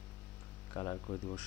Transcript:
Colour করে দিব।